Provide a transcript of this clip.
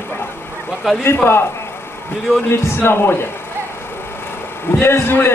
Wakalipa milioni 91. Ujenzi ule.